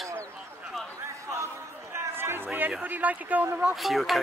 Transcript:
Excuse me, anybody like to go on the raffle? Few.